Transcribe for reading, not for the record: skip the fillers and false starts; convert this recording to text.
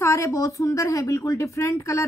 सारे बहुत सुंदर हैं, बिल्कुल डिफरेंट कलर।